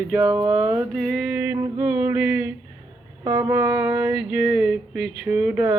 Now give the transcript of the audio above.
যাওয়া দিনগুলি আমায় যে পিছু।